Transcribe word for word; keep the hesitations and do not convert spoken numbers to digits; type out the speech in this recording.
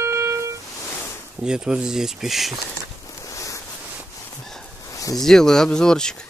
Где-то вот здесь пищит. Сделаю обзорчик.